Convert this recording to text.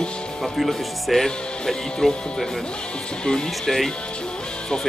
Natürlich ist es sehr beeindruckend, wenn man auf der Bühne steht, so